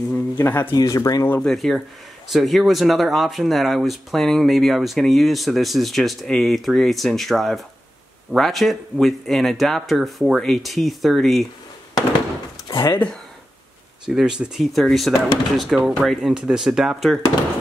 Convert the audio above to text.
You're gonna have to use your brain a little bit here. So here was another option that I was planning maybe I was gonna use. So this is just a 3/8 inch drive ratchet with an adapter for a T30 head. See, there's the T30, so that would just go right into this adapter.